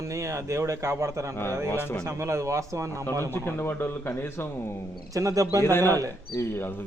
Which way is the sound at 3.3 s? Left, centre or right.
Left.